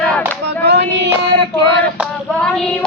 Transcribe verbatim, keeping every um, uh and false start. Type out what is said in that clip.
પગોની યાર કોર. પગોની.